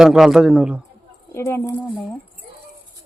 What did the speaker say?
రాలుతుంది నువ్వు. ఏడండి ఉన్నాయి.